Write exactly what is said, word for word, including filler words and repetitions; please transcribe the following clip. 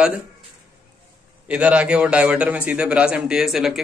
बाद इधर आके वो डाइवर्टर में सीधे brass M T A से लग के।